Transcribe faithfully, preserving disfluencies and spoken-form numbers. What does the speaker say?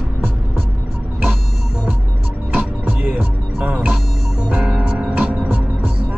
Yeah, uh.